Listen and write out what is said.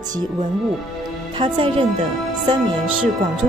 及文物。他在任的3年是广州。